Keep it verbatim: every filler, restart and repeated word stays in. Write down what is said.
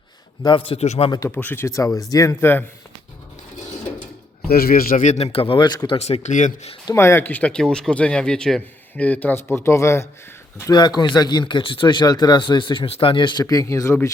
Dawcy, tu już mamy to poszycie całe zdjęte. Też wjeżdża w jednym kawałeczku, tak sobie klient. Tu ma jakieś takie uszkodzenia, wiecie, yy, transportowe. Tu jakąś zaginkę czy coś, ale teraz jesteśmy w stanie jeszcze pięknie zrobić.